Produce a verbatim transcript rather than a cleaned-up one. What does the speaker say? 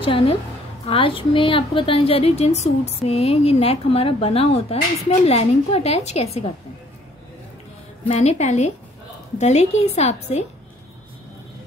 Channel. आज मैं आपको बताने जा रही हूँ जिन सूट्स में ये नेक हमारा बना होता है इसमें हम लाइनिंग को अटैच कैसे करते हैं। मैंने पहले गले के हिसाब से।